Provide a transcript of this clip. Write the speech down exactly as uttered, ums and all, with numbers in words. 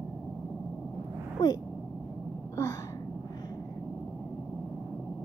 Wait. Uh.